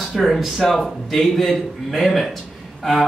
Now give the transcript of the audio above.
Himself, David Mamet.